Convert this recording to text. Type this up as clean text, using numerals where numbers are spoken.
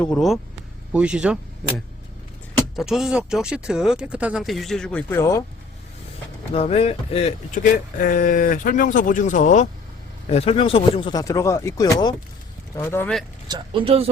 쪽으로 보이시죠? 네. 자, 조수석 쪽 시트 깨끗한 상태 유지해주고 있고요. 그 다음에 이쪽에 설명서 보증서, 설명서 보증서 다 들어가 있고요. 자, 그 다음에 자, 운전석.